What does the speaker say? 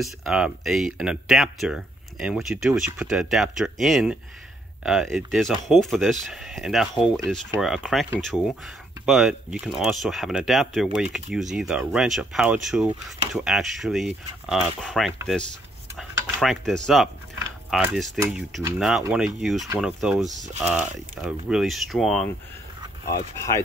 An adapter, and what you do is you put the adapter in. There's a hole for this, and that hole is for a cranking tool, but you can also have an adapter where you could use either a wrench or power tool to actually crank this up. Obviously, you do not want to use one of those really strong high